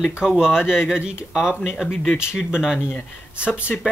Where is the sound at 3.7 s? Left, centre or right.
Centre.